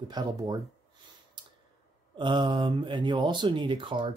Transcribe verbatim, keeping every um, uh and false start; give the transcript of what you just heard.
the pedal board. Um, and you'll also need a card.